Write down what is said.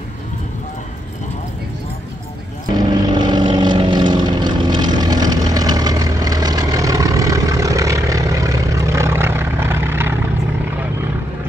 (no speech)